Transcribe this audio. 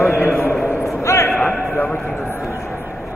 А? Я в 11.